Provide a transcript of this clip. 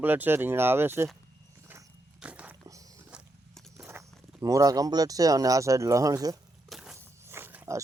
Complete છે, રીંગણા આવે છે, મોરા કમ્પ્લીટ છે અને આ સાઈડ લહણ છે. આ.